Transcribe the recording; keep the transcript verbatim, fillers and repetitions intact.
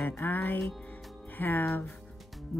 That I have.